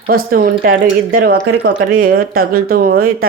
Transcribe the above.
వస్తూ ఉంటాడు. ఇద్దరు ఒకరికొకరు తగులుతూ.